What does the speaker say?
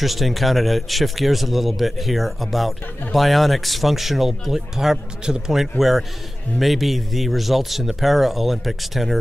Interesting kind of to shift gears a little bit here about bionics functional part to the point where maybe the results in the Paralympics 10 or